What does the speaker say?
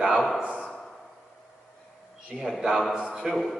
Doubts? She had doubts too.